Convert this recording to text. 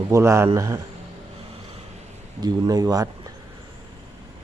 โบราณนะฮะ อยู่ในวัด